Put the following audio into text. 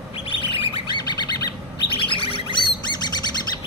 (no speech)